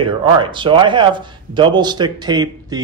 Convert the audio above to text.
All right, so I have double stick taped the